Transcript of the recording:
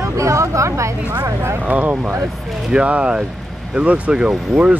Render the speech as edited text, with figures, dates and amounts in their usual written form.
It'll be all gone by tomorrow, though. Oh my God. It looks like a war